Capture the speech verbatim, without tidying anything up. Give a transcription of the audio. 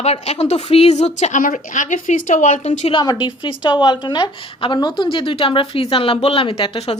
আবার এখন তো ফ্রিজ হচ্ছে, আমার আগের ফ্রিজটা ওয়ালটন ছিল, আমার ডিপ ফ্রিজটাও ওয়ালটনের। আবার নতুন যে দুইটা আমরা ফ্রিজ আনলাম, বললামই তো একটা।